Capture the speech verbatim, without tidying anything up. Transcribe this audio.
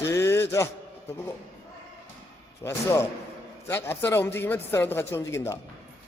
시작. 앞에 보고. 좋았어. 짝 앞사람 움직이면 뒷사람도 같이 움직인다.